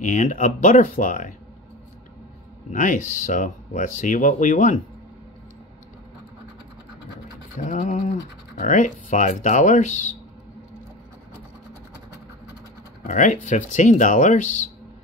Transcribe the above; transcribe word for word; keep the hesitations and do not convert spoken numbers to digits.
And a butterfly. Nice. So let's see what we won. There we go. All right, five dollars. All right, fifteen dollars.